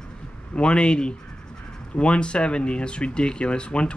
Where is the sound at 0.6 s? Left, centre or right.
Left.